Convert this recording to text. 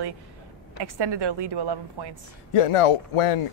Extended their lead to 11 points. Yeah, now when